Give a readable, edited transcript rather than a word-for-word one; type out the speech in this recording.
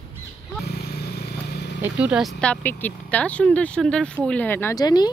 Etu rasta pe kitna sundor sundor phool hai na jani.